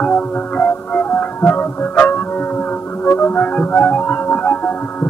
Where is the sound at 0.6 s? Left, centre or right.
Left.